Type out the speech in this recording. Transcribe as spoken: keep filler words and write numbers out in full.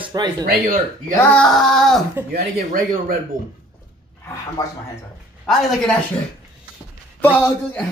Sprite. Regular. You gotta, Ah! You gotta get regular Red Bull. I'm washing my hands. I ain't looking at shit. Fuck.